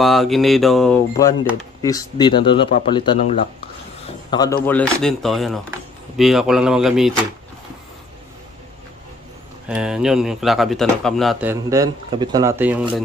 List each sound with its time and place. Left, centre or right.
0.0 s speech: centre
9.7 s speech: centre